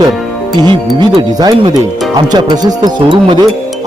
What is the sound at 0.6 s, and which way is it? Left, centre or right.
Speech, centre.